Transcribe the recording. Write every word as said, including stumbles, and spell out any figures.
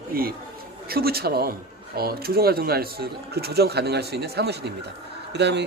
이 큐브처럼 어, 조정 가능할 수, 그 조정 가능할 수 있는 사무실입니다. 그 다음에.